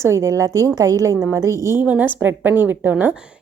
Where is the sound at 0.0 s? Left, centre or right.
Right.